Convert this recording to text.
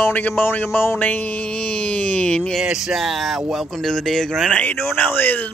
Morning, good morning, good morning. Yes, welcome to the Daily Grind. How you doing out there this